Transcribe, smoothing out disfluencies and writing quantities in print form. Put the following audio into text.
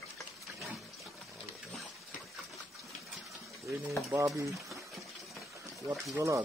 Ini babi kuat juga lah.